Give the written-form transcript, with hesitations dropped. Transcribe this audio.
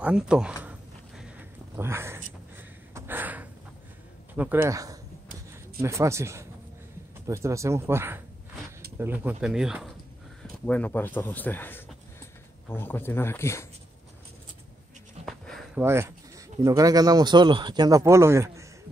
Anto. No crea, no es fácil, pero esto lo hacemos para darle un contenido bueno para todos ustedes. Vamos a continuar aquí. Vaya, y no crean que andamos solos, aquí anda Polo, mira.